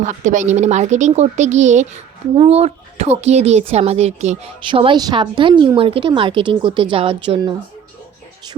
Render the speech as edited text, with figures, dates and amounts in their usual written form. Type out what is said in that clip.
ভাবতে পারিনি, মানে মার্কেটিং করতে গিয়ে পুরো ঠকিয়ে দিয়েছে আমাদেরকে। সবাই সাবধান নিউ মার্কেটে মার্কেটিং করতে যাওয়ার জন্য।